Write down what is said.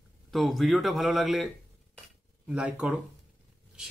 তো ভিডিওটা ভালো লাগলে লাইক করো।